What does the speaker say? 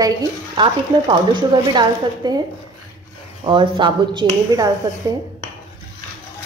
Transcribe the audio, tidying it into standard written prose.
जाएगी। आप इसमें पाउडर शुगर भी डाल सकते हैं और साबुत चीनी भी डाल सकते हैं।